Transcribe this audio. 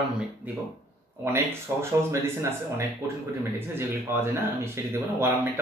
দিব। অনেক সহজ সহজ মেডিসিন আছে, অনেক কঠিন কঠিন মেডিসিন যেগুলি পাওয়া যায় না, আমি সেটি দেবো না। ওয়ারাম।